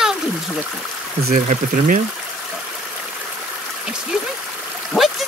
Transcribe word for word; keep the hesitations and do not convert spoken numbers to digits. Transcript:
Mountains with them. Is it hypothermia? Excuse me? What?